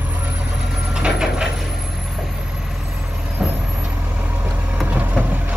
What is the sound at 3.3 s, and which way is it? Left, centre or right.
Vehicle, centre.